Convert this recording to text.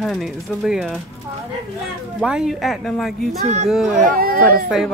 Honey, Zalia, why you acting like you too good for the Save